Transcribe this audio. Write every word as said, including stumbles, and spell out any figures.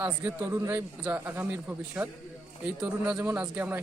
আজকে তরুণরাই যা আগামীর ভবিষ্যৎ। এই তরুণরা যেমন আজকে আমরা।